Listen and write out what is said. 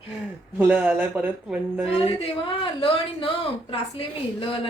ल आलाय परत मंडळी. अरे देवा, ल आणि न त्रासले मी. ल.